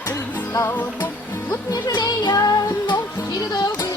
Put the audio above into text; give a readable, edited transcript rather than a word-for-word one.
Столбом. Вот не жалея ног.